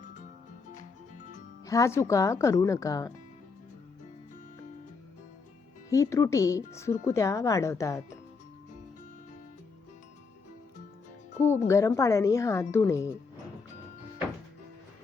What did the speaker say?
ह्या चुका करू नका. ही त्रुटी सुरकुत्या वाढवतात. खूप गरम पाण्याने हात धुणे.